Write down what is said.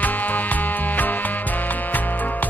(no speech)